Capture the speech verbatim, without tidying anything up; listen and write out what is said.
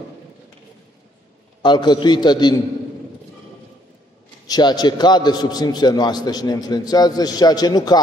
Alcătuită din ceea ce cade sub simțurile noastre și ne influențează și ceea ce nu cade.